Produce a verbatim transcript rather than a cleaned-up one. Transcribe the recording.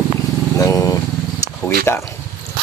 Ng hugita.